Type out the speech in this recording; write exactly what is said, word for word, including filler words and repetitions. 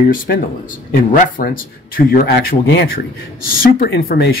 Your spindle is in reference to your actual gantry. Super information.